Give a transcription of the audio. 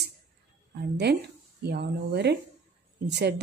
And then yarn over it, insert.